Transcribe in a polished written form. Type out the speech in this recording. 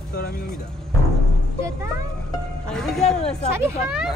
دارم اینو می‌دم. جدا؟ خیلی گرون حساب. شبیه.